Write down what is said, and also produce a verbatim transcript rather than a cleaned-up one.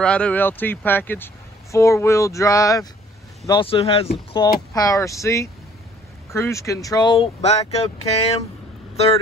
L T package, four-wheel drive. It also has the cloth power seat, cruise control, backup cam, thirty.